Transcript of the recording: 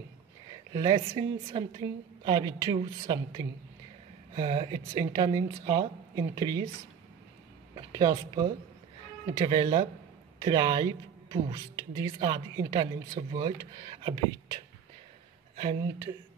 Lessen something or reduce something. Its antonyms are increase, prosper, develop, thrive, boost. These are the antonyms of word abate. And